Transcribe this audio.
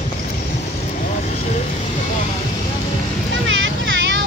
干嘛过来哦？